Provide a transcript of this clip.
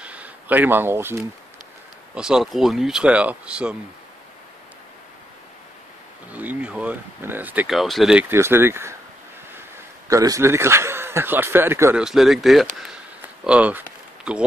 Rigtig mange år siden. Og så er der groet nye træer op, som er rimelig høje. Men altså, det gør jo slet ikke, det er jo slet ikke, gør det slet ikke retfærdigt, gør det jo slet ikke det her. Og gå.